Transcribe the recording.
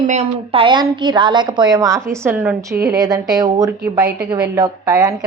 మేము టయానికి రాలేకపోయాము ఆఫీసుల నుంచి, లేదంటే ఊరికి బయటకు వెళ్ళి ఒక టయానికి.